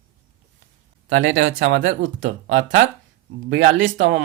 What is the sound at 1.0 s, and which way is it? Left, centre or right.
Speech, right.